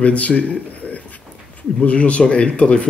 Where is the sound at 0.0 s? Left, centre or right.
Left.